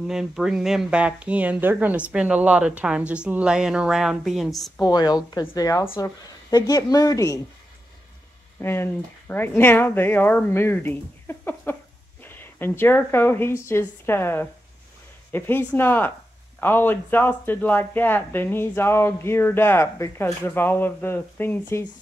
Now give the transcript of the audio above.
And then bring them back in. They're going to spend a lot of time just laying around being spoiled because they get moody. And right now they are moody. And Jeriko, he's just, if he's not all exhausted like that, then he's all geared up because of all of the things he's